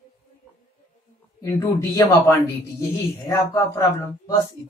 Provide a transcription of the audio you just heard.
into dm upon dt। यही है आपका प्रॉब्लम, बस।